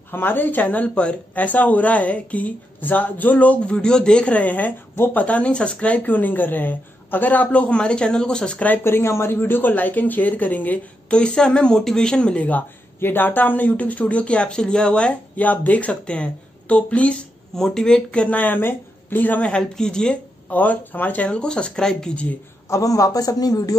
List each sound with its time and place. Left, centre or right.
0.1 s speech: left
5.2 s speech: left
8.8 s speech: left
11.1 s speech: centre
17.6 s speech: centre; by 19.4 s left
19.6 s speech: centre
20.4 s speech: left
21.4 s speech: centre
22.7 s a man's voice: left